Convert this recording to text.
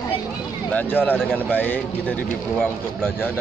Belajarlah dengan baik, kita diberi peluang untuk belajar.